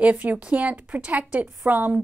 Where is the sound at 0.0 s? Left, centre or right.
Right.